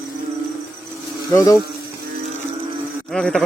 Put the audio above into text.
Daw, daw. Nakita ko.